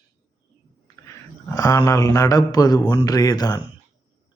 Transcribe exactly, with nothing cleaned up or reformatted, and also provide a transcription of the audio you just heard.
ஆனால் நடப்பது ஒன்றேதான்.